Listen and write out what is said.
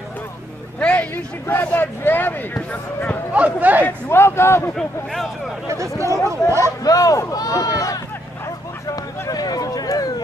Hey, you should grab that jammy. Oh, thanks. You're welcome. Can this go over the wall? No.